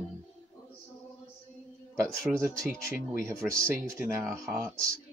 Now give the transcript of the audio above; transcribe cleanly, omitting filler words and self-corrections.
But through the teaching we have received in our hearts,